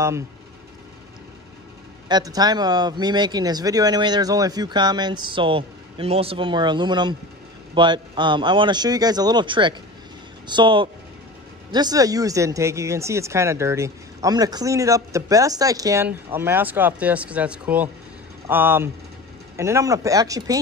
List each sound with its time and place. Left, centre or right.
2.0 s speech: centre